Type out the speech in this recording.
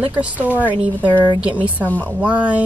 Liquor store and either get me some wine.